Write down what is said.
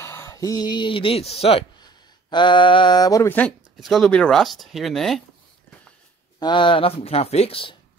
Here it is. So, what do we think? It's got a little bit of rust here and there. Nothing we can't fix.